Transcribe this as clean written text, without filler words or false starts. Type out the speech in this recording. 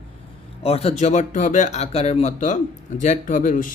অর্থাৎ জবরটা হবে আকারের মতো, জেরটা হবে।